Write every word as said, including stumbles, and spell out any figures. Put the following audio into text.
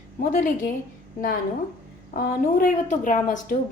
ಮೊದಲಿಗೆ ನಾನು ನೂರೈವತ್ತು ಗ್ರಾಮಷ್ಟು.